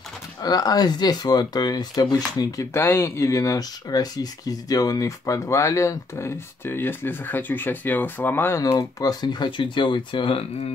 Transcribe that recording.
А здесь вот, то есть обычный Китай или наш российский, сделанный в подвале. То есть, если захочу, сейчас я его сломаю, но просто не хочу делать.